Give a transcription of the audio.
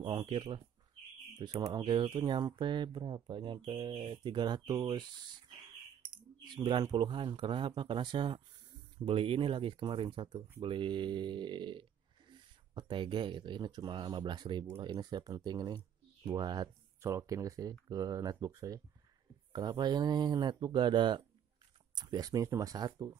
Ongkir lah. Terus sama ongkir itu nyampe berapa? Nyampe 390-an. Kenapa? Karena saya beli ini lagi kemarin satu, beli OTG gitu. Ini cuma 15.000 lah. Ini saya penting ini buat colokin ke sini, ke netbook saya. Kenapa ini netbook gak ada USB, cuma satu?